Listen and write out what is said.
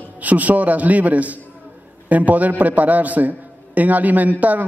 Sus horas libres en poder prepararse, en alimentar.